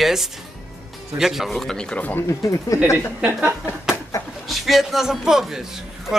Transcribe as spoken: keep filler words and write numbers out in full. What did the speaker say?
Jest. Jaki ruch na mikrofon? Świetna zapowiedź.